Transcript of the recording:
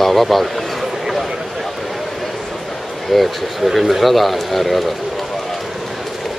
Vabalt 9. või 10. rada, äärerada.